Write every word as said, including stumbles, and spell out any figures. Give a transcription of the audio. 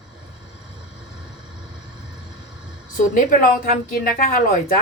สูตรนี้ไปลองทำกินนะคะ อร่อยจ้า